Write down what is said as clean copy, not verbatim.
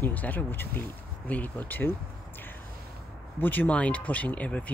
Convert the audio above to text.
Newsletter, which would be really good too. Would you mind putting a review?